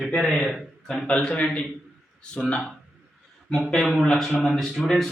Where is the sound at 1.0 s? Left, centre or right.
Left.